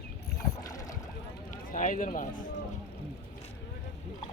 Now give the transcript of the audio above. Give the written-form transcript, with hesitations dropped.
সাইজের মাছ।